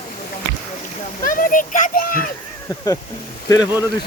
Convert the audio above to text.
Baba dikkat et. Telefonu düş.